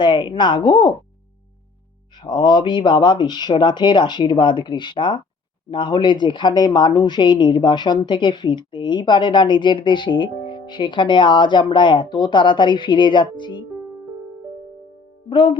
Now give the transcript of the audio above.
দেয় না গো। সবই বাবা বিশ্বনাথের আশীর্বাদ কৃষ্ণা। না হলে যেখানে মানুষ এই নির্বাসন থেকে ফিরতেই পারে না নিজের দেশে, সেখানে আজ আমরা এত তাড়াতাড়ি ফিরে যাচ্ছি। ব্রহ্ম।